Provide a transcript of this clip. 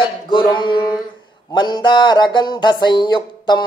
गुरुं। मन्दारगन्धसंयुक्तं।